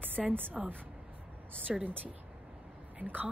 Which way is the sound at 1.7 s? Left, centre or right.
Centre.